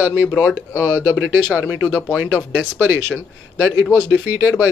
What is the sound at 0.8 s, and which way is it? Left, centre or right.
Speech, left.